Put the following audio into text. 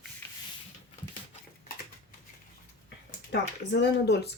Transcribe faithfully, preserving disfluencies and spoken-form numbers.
Так, Зеленодольськ.